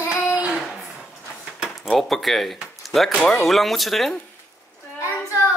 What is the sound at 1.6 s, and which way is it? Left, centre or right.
Speech, centre.